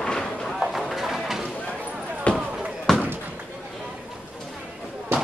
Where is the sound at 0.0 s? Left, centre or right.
Centre.